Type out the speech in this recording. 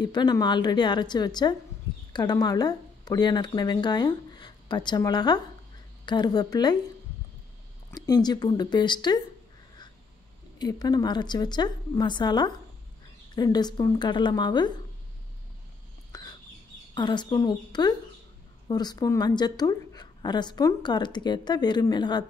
இப்போ நம்ம ஆல்ரெடி அரைச்சி வச்ச கடமாவில் பொடியாக நறுக்கின வெங்காயம், பச்சை மிளகா, கருவேப்பிலை, இஞ்சி பூண்டு பேஸ்ட்டு, இப்போ நம்ம அரைச்சி வச்ச மசாலா, 2 ஸ்பூன் கடலை மாவு, அரை ஸ்பூன் உப்பு, 1 ஸ்பூன் மஞ்சத்தூள், அரை ஸ்பூன் காரத்துக்கு ஏற்ற வெறும் மிளகாத்தூள்.